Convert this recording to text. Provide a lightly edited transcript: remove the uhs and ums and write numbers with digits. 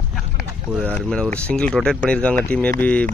ஒரு அருமையான ஒரு சிங்கிள் ரொட்டேட் பண்ணியிருக்காங்க டீம் ஏபி.